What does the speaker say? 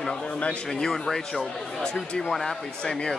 They were mentioning you and Rachel, two D1 athletes same year.